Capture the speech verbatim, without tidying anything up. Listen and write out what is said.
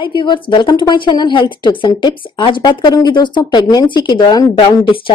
Hi viewers, welcome to my channel health tricks and tips. आज बात करूंगी दोस्तों प्रेगनेंसी के दौरान ब्राउन डिस्चार्ज।